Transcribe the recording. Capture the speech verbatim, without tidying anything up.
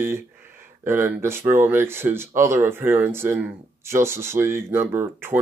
And then Despero makes his other appearance in Justice League number twenty.